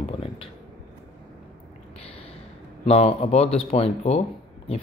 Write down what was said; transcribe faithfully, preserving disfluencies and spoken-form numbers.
Component. Now about this point O, if